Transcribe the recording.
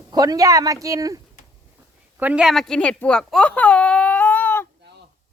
ขนหญ้ามากิน ขนหญ้ามากินเห็ดปวก โอ้โห